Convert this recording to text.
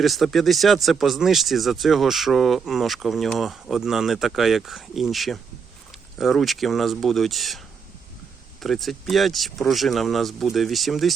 450, це по знижці за цього, що ножка в нього одна не така, як інші. Ручки в нас будуть 35, пружина в нас буде 80.